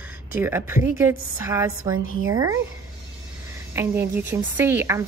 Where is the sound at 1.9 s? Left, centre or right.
Right.